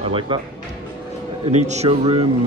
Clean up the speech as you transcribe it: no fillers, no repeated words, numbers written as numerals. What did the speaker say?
I like that. In each showroom,